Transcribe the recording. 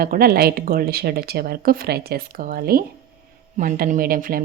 కూడా light gold shade వచ్చే వరకు ఫ్రై చేసుకోవాలి. మంటను మీడియం ఫ్లేమ్.